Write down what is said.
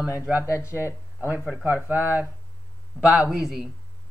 Man, drop that shit. I went for the Carter 5 by Weezy.